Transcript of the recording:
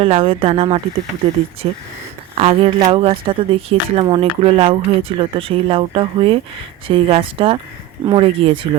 লাউয়ের দানা মাটিতে পুঁতে দিচ্ছে। আগের লাউ গাছটা তো দেখিয়েছিলাম, অনেকগুলো লাউ হয়েছিল, তো সেই লাউটা হয়ে সেই গাছটা মরে গিয়েছিল।